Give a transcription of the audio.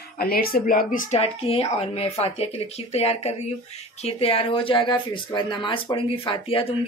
और लेट से ब्लॉग भी स्टार्ट किए हैं और मैं फातिहा के लिए खीर तैयार कर रही हूँ। खीर तैयार हो जाएगा, फिर उसके बाद नमाज़ पढ़ूंगी, फातिहा दूंगी।